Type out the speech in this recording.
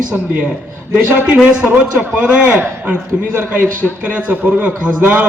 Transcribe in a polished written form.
संधी आहे. देशातील हे सर्वोच्च पद आहे आणि तुम्ही जर का एक शेतकऱ्याचं पोरग खासदार.